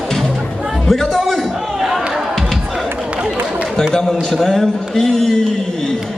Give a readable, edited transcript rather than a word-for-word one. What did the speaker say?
Вы готовы? Тогда мы начинаем. И...